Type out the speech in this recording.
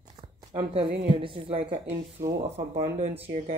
I'm telling you, this is like an inflow of abundance here, guys.